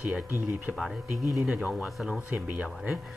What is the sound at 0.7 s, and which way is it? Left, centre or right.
Speech, centre.